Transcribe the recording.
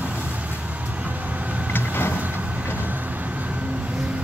(no speech)